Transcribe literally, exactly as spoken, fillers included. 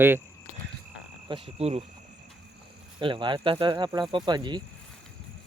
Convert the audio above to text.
પછી પૂરું. એટલે વાર્તા હતા આપણા પપ્પાજી.